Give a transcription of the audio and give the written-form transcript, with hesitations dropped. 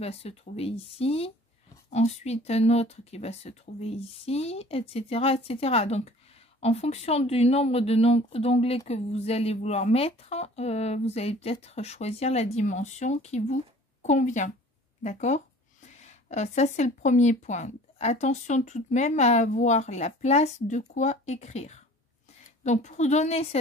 Va se trouver ici, ensuite un autre qui va se trouver ici, etc., etc. Donc, en fonction du nombre d'onglets que vous allez vouloir mettre, vous allez peut-être choisir la dimension qui vous convient. D'accord ? Ça, c'est le premier point. Attention tout de même à avoir la place de quoi écrire. Donc, pour donner cette